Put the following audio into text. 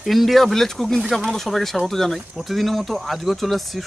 India village cooking থেকে আপনাদের সবাইকে স্বাগত জানাই। প্রতিদিনের মতো আজকেও চলে এসেছি।